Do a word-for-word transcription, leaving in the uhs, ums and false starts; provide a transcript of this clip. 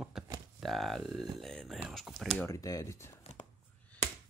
Vaikka tälleen, olisiko prioriteetit.